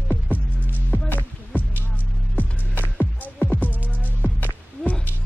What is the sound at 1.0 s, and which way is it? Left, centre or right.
Music, left.